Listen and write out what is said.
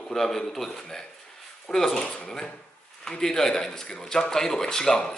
比べるとですね、これがそうなんですけどね、見ていただいたらいいんですけど、若干色が違うんです。